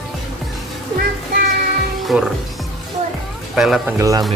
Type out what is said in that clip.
Makan Pur. Pelet tenggelam.